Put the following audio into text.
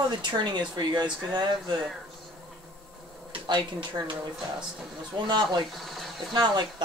How the turning is for you guys, because I have the... I can turn really fast in this. Well, not like... It's not like the